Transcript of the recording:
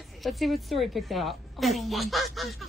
Let's see what Story picked out. Oh.